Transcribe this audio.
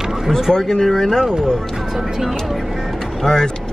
We're parking it right now or what? It's up to you. All right.